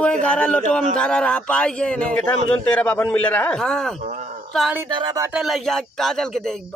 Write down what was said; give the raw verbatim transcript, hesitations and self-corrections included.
वही घरा लोटो हम धरा रहा पाई गए ने। कितना में जोन तेरा बाभन मिल रहा है। हाँ साड़ी धरा बाटे लइया काजल के देख।